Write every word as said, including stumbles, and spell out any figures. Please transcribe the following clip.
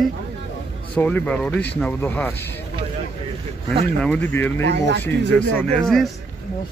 Соли барориш наваду ҳашт. Ман ин намуди берунаи мошин, дӯстони азиз.